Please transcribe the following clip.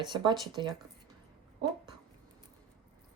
Бачите як? Оп.